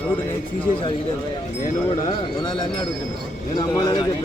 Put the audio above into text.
నేను తీసేసి అడిగలేదు. నేను కూడా కొనాలని అడుగుతున్నా. నేను అమ్మాలనే.